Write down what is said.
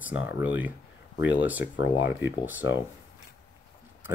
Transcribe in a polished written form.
It's not really realistic for a lot of people. So